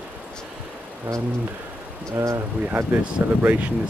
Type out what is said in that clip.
And we had this celebration.